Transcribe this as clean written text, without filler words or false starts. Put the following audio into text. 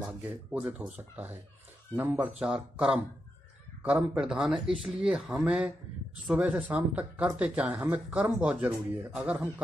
भाग्य उदित हो सकता है। नंबर 4, कर्म। कर्म प्रधान है, इसलिए हमें सुबह से शाम तक करते क्या है, हमें कर्म बहुत जरूरी है। अगर हम